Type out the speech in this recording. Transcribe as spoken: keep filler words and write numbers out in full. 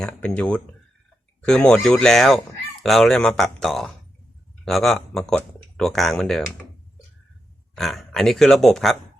ฮะเป็น use คือโหมด use แล้ว เราจะมาปรับต่อ แล้วก็มากดตัวกลางเหมือนเดิม อ่ะ อันนี้คือระบบครับ